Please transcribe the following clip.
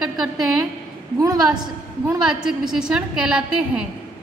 करते हैं गुणवाचक विशेषण कहलाते हैं।